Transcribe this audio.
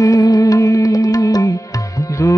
(no speech)